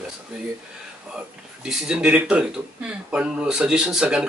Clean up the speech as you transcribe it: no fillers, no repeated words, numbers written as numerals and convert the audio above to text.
म्हणजे decision director घेतो, पण सजेशन सगळ्यांकडे.